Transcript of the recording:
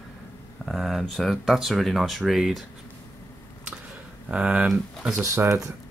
So that's a really nice read. As I said,